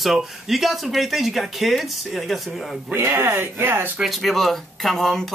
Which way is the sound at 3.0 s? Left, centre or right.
Right.